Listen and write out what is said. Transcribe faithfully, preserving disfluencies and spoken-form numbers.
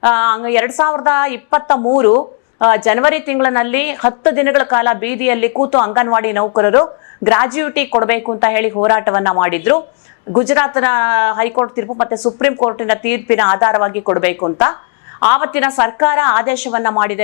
ಎರಡ್ ಸಾವಿರದ ಇಪ್ಪತ್ತ ಮೂರು ಆ, ಜನವರಿ ತಿಂಗಳಿನಲ್ಲಿ ಹತ್ತು ದಿನಗಳ ಕಾಲ ಬೀದಿಯಲ್ಲಿ ಕೂತು ಅಂಗನವಾಡಿ ನೌಕರರು ಗ್ರಾಜ್ಯುಯಿಟಿ ಕೊಡಬೇಕು ಅಂತ ಹೇಳಿ ಹೋರಾಟವನ್ನ ಮಾಡಿದ್ರು. ಗುಜರಾತ್ನ ಹೈಕೋರ್ಟ್ ತೀರ್ಪು ಮತ್ತೆ ಸುಪ್ರೀಂ ಕೋರ್ಟಿನ ತೀರ್ಪಿನ ಆಧಾರವಾಗಿ ಕೊಡಬೇಕು ಅಂತ ಆವತ್ತಿನ ಸರ್ಕಾರ ಆದೇಶವನ್ನ ಮಾಡಿದೆ.